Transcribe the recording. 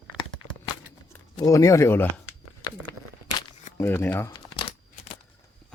โอ้ เหนียวแท้เหรอ เออ นี่เอา